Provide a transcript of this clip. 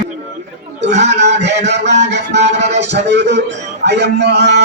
అయం.